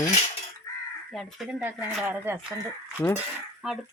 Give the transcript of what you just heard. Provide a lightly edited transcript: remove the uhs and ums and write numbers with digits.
ഈ അടുപ്പിലുണ്ടാക്കണ വേറെ രസമുണ്ട്. അടുപ്പ്.